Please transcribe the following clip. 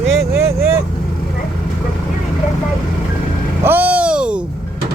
อีกอีกอีก โอ้